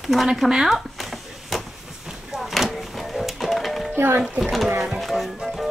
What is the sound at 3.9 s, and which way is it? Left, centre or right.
Music, right.